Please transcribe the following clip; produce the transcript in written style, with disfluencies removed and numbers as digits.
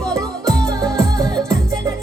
പോകുമ്പോൾ. ചന്ദന.